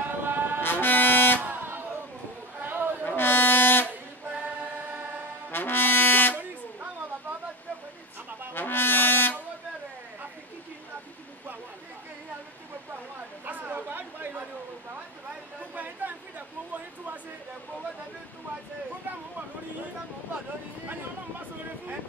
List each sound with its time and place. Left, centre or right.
0.0 s chant: right
0.6 s vehicle: left
1.4 s vehicle: right
2.6 s chatter: right
3.2 s a sound: left
4.3 s choir: right
5.5 s brass instrument: left
8.5 s brass instrument: left
13.5 s a sound: right
15.7 s a sound: right